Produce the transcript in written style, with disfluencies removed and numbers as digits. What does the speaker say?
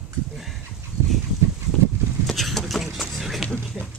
Oh, jeez, okay.